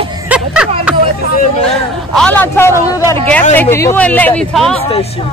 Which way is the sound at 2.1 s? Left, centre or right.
Centre.